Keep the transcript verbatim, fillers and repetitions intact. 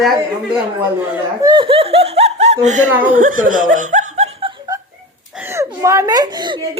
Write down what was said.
দেখ, অন্ধকার মোবাইল দেখ, তোর জন্য আমার উত্তর দেওয়া। মানে।